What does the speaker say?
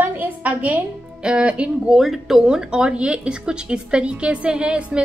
One is again in gold tone और ये इस कुछ इस तरीके से है। इसमें।